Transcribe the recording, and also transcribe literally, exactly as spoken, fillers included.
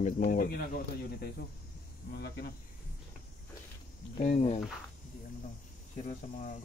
Gamit mo. Ito ginagawa sa unit ay so. Malaki na. Kaya yan. Hindi ano lang. Sira sa mga.